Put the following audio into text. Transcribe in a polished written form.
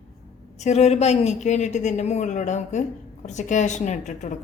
ചെറിയൊരു ഭംഗിക്ക് വേണ്ടിയിട്ട് ഇതിന്റെ മുകളിലൂടെ നമുക്ക് കുറച്ച് കാഷ്നട്ട് ഇട്ട് കൊടുക്കാം.